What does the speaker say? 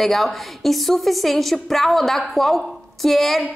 Legal e suficiente para rodar qualquer